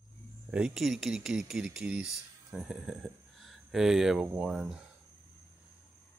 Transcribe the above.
Hey, kitty, kitty, kitty, kitty, kitties. Hey, everyone.